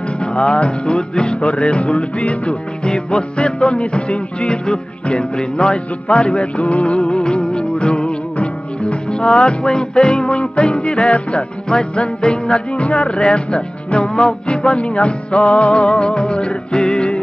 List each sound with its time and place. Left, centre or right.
0.2 s music: left
2.9 s music: left
15.8 s music: left